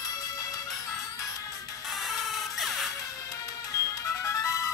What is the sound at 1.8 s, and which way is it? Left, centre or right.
Music, centre.